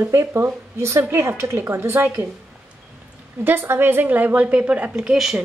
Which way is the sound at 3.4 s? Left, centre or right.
Right.